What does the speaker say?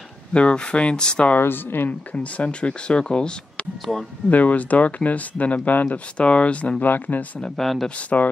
There were faint stars in concentric circles. So on. There was darkness, then a band of stars, then blackness, and a band of stars.